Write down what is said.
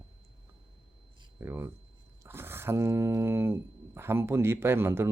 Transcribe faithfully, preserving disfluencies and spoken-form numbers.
그리고 한, 한 분 이빠이 만들어.